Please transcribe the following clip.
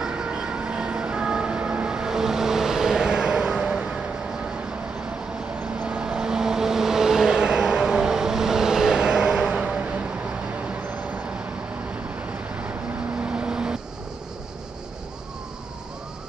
(no speech)